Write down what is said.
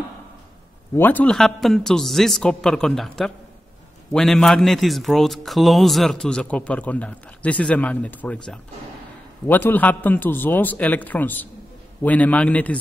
What will happen to this copper conductor when a magnet is brought closer to the copper conductor? This is a magnet, for example. What will happen to those electrons when a magnet is